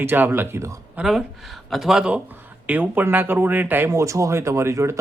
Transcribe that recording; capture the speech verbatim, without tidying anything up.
જવાબ લખી દો, બરાબર? અથવા તો એવું પણ ના કરવું ને ટાઈમ ઓછો હોય તમારી જોડે.